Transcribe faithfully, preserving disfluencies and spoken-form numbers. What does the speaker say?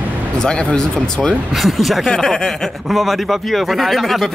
Und sagen einfach, wir sind vom Zoll. Ja, genau. Und machen mal die Papiere von allen an.